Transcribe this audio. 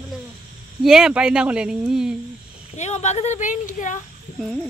ஏன் பயந்தாங்களே நீ? ஏன் பக்கத்துல பேய் நிக்குதுடா.